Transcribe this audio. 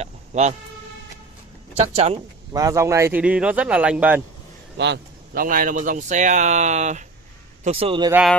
Vâng, chắc chắn. Và dòng này thì đi nó rất là lành bền. Vâng, dòng này là một dòng xe thực sự người ta.